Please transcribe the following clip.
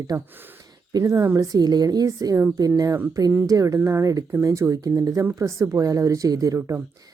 കേട്ടോ. പിന്നെ നമ്മൾ സീൽ ചെയ്യണം. ഈ പിന്നെ പ്രിൻറ്റ് എവിടെ നിന്നാണ് എടുക്കുന്നതെന്ന് ചോദിക്കുന്നുണ്ട്. ഇത് നമ്മൾ പ്രസ് പോയാൽ അവർ ചെയ്തു തരും കേട്ടോ.